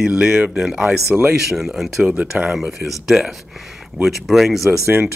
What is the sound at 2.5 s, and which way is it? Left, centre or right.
Speech, centre.